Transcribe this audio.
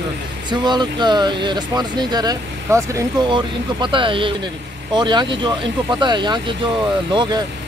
Civil वालों का ये रिस्पांस नहीं दे रहे, खासकर इनको, और इनको पता है ये, और यहाँ के जो इनको पता है यहाँ के जो लोग हैं।